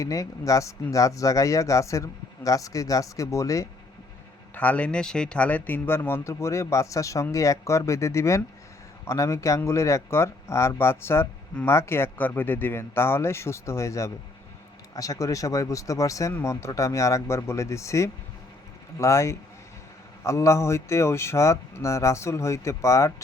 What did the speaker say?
এনে গাছ গাছ জাগাইয়া গাছকে গাছকে বলে ঠাল এনে সেই ঠালে তিনবার মন্ত্র পড়ে বাচ্চার সঙ্গে এক কর বেঁধে দিবেন, অনামিকা আঙ্গুলের এক কর, আর বাচ্চার মাকে এক কর বেঁধে দিবেন, তাহলে সুস্থ হয়ে যাবে। আশা করি সবাই বুঝতে পারছেন। মন্ত্রটা আমি আর একবার বলে দিচ্ছি। লাই আল্লাহ হইতে ঔষধ, রাসুল হইতে পাঠ।